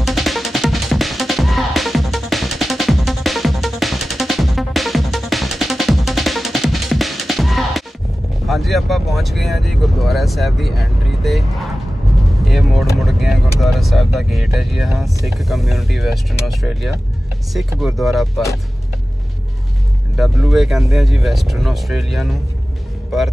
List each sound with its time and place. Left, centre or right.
0.0 s music: centre
8.5 s vehicle: centre
12.4 s vehicle: centre
13.6 s speech: centre
20.2 s speech: centre